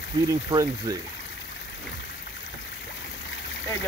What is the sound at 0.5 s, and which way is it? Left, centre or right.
Speech, centre.